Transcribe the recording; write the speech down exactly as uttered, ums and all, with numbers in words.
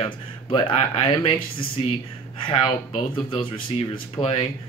But I, I am anxious to see how both of those receivers play.